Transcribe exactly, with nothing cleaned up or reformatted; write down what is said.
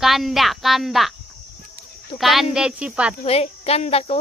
कांद्या, कांदा. तू कांद्याची पात. होय, कांदा.